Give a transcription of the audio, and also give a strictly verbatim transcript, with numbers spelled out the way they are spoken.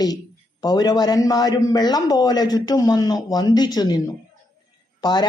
പൗരവരന്മാരും വെള്ളം പോലെ ചുറ്റും വന്നു വന്ദിച്ചു നിന്നു.